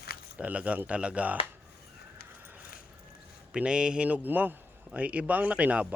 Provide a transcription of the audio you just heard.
Talagang talaga. Pinahihinog mo ay iba ang nakinabang.